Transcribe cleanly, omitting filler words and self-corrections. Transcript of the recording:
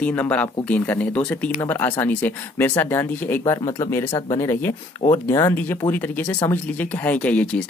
Number आपको gain करने हैं, 2 से 3 नंबर आसानी से। मेरे साथ ध्यान दीजिए एक बार, मतलब मेरे साथ बने रहिए और ध्यान दीजिए, पूरी तरीके से समझ लीजिए कि है क्या ये चीज़।